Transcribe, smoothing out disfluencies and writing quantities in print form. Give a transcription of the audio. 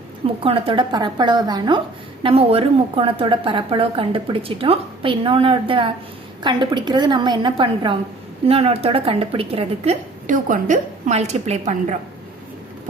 முக்கோணத்தோட பரப்பளவு வேணும். நம்ம ஒரு முக்கோணத்தோட பரப்பளவு கண்டுபிடிச்சிட்டோம். இப்போ இன்னொன்னோட கண்டுபிடிக்கிறது நம்ம என்ன பண்ணுறோம்? இன்னொன்னோட கண்டுபிடிக்கிறதுக்கு 2 கொண்டு மல்டிப்ளை பண்ணுறோம்.